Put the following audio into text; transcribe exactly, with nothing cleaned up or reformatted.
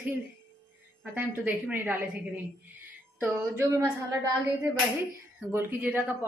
पता है हम तो देखी नहीं डाले थे कि नहीं। तो जो भी मसाला डाल दिए थे वही गोलकी जीरा का।